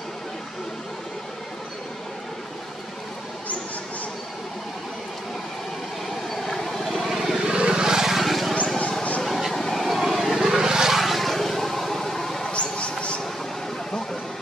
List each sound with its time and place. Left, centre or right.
6.0 s vehicle: centre
7.4 s vehicle: right; by 8.5 s centre
9.2 s a sound: centre
9.6 s vehicle: centre
9.8 s vehicle: centre
12.5 s mouse: left